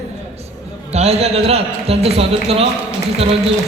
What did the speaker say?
टाळ्याच्या गजरात त्यांचं स्वागत करावं अशी सर्वांची.